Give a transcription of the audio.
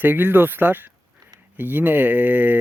Sevgili dostlar, yine.